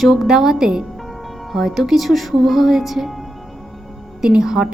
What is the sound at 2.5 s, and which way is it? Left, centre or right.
Speech, centre.